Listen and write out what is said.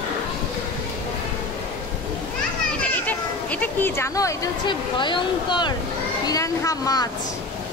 এটা এটা এটা কি জানো? এটা হচ্ছে ভয়ঙ্কর পিরানহা মাছ।